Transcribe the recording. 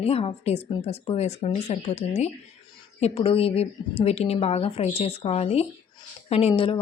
Half tea spoon పసుపు వేసుకోండి, సరిపోతుంది. ఇప్పుడు వీటిని బాగా ఫ్రై చేసుకోవాలి. అండ్ ఇందులో